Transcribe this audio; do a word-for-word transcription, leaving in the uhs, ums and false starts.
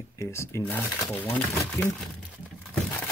Is enough for one cooking.